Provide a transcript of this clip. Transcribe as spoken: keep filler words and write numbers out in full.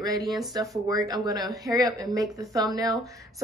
Ready and stuff for work. I'm gonna hurry up and make the thumbnail. So.